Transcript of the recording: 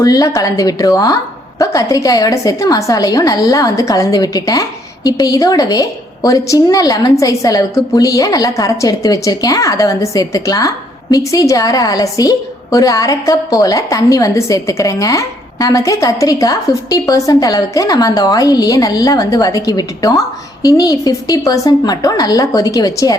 ஃபுல்லாக கலந்து விட்டுருவோம். இப்போ கத்திரிக்காயோட சேர்த்து மசாலையும் நல்லா வந்து கலந்து விட்டுட்டேன். இப்போ இதோடவே ஒரு சின்ன லெமன் சைஸ் அளவுக்கு புளியை நல்லா கரைச்சி எடுத்து வச்சிருக்கேன். அதை வந்து சேர்த்துக்கலாம். மிக்சி ஜாரை அலசி ஒரு அரை கப் போல தண்ணி வந்து சேர்த்துக்கிறேங்க. நமக்கு கத்திரிக்காய் 50% அளவுக்கு நம்ம அந்த ஆயிலேயே நல்லா வந்து வதக்கி விட்டுட்டோம். இனி 50% மட்டும் நல்லா கொதிக்க வச்சு.